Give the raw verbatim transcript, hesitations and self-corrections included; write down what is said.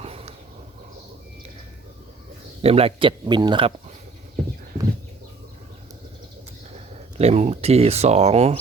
เล่มแรกเจ็ดมิลนะครับ เล่มที่สอง